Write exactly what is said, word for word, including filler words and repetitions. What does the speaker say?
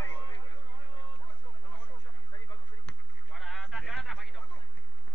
Guarda, atrás, atrás, Paquito.